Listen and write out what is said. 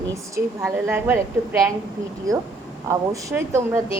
নিশ্চয়ই ভালো লাগবে। আর একটু প্র্যাঙ্ক ভিডিও অবশ্যই তোমরা।